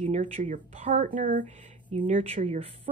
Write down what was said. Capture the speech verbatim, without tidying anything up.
You nurture your partner, you nurture your